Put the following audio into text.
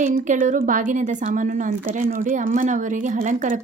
ಇನ್ನು ಕೆಲವರು ಬಾಗಿನದ ಸಾಮಾನು ಅಂತಾರೆ. ನೋಡಿ, ಅಮ್ಮನವರಿಗೆ ಅಲಂಕಾರ.